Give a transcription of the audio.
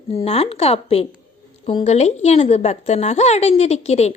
நான் காப்பேன். உங்களை எனது பக்தனாக அடைந்திருக்கிறேன்.